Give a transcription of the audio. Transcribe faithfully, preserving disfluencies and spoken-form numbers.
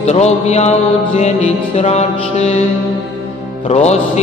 Zdrowia udzielić raczy. Prosi.